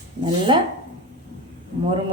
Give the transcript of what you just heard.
நல்லா மொறு.